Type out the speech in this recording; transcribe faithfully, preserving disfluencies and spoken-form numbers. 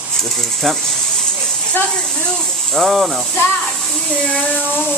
This is attempt. Tucker, move. Oh no. Zach!